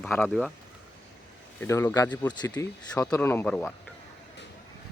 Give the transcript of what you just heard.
ভাড়া দেওয়া। এটা হলো গাজীপুর সিটি 17 নম্বর ওয়ার্ড।